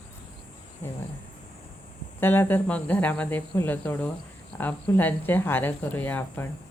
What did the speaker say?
हे बघा. चला तर मग घरामध्ये फुलं तोडू, फुलांचे हार करूया आपण.